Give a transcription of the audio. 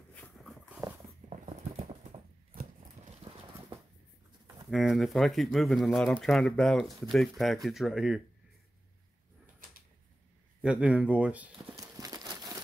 And if I keep moving a lot, I'm trying to balance the big package right here. Got the invoice.